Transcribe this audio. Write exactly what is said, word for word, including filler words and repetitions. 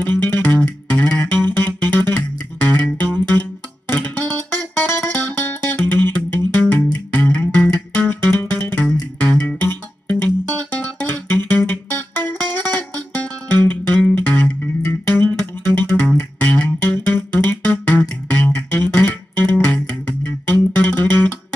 (no speech)